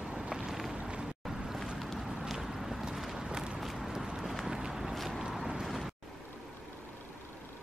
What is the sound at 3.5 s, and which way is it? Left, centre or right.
Vehicle, centre.